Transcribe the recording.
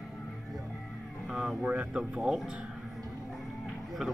We're at the vault for the